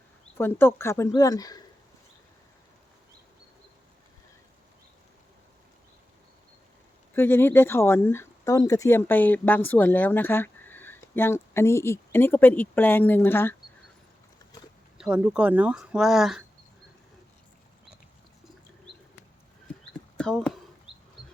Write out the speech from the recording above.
ฝนตกค่ะเพื่อนๆ คือยายนิดได้ถอนต้นกระเทียมไปบางส่วนแล้วนะคะ ยังอันนี้ก็เป็นอีกแปลงหนึ่งนะคะ ถอนดูก่อนเนาะว่า เขา